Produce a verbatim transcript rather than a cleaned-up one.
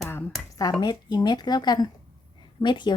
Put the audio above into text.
สาม สามเม็ด อีกเม็ดแล้วกัน เม็ดเขียว